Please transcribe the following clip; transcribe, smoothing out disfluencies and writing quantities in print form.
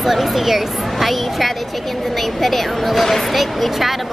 Let me see yours. How you try the chickens and they put it on the little stick. We tried them.